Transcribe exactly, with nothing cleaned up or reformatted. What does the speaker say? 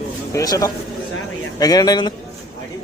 സുരേഷ് ചേട്ടാ, എങ്ങനെയുണ്ടായിരുന്നു?